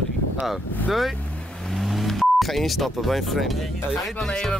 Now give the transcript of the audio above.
Oh, doei. Ik ga instappen bij een vreemde. Ga ik wel even.